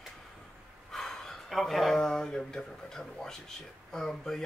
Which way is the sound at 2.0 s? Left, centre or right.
Centre.